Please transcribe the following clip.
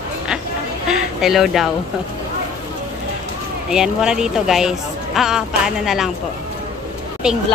Hello daw. Ayan, mura dito guys. Paano na lang po. Ting.